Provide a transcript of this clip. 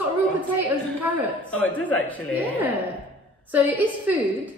Got real potatoes and carrots. Oh, it does actually. Yeah. So it is food.